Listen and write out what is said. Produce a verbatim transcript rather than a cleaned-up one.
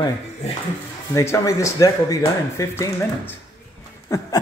And they tell me this deck will be done in fifteen minutes.